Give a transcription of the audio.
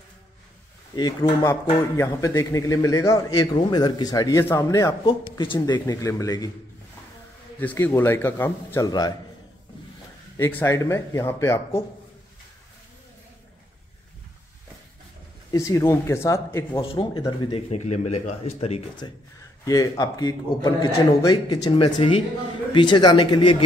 एक रूम आपको यहाँ पे देखने के लिए मिलेगा और एक रूम इधर की साइड। ये सामने आपको किचन देखने के लिए मिलेगी जिसकी गोलाई का काम चल रहा है। एक साइड में यहाँ पे आपको इसी रूम के साथ एक वॉशरूम इधर भी देखने के लिए मिलेगा इस तरीके से। ये आपकी ओपन किचन हो गई। किचन में से ही पीछे जाने के लिए।